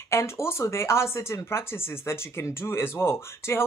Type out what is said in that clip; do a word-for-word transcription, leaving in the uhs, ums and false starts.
And also there are certain practices that you can do as well to help.